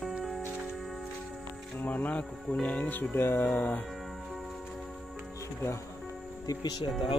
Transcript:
Yang mana kukunya ini sudah tipis atau.